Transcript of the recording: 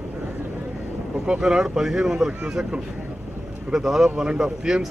ఒక్కొక్క నాడు 1500 క్యూసెక్కులు, అంటే దాదాపు 1.5 TMC.